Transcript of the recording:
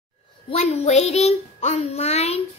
When waiting online.